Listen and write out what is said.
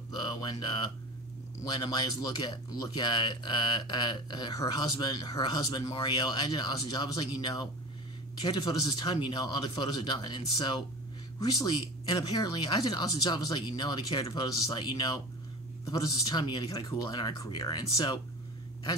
When Amaya's look at her husband Mario, I did an awesome job. It's like, you know, character photos is time, you know, all the photos are done. And so recently, and apparently, I did an awesome job. It's like, you know, the character photos is like, you know, the photos is time, you know, kind of cool in our career. And so I